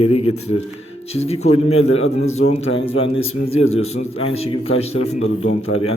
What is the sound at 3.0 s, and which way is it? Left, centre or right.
A man's voice, left.